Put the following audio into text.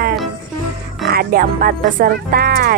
Ada 4 peserta.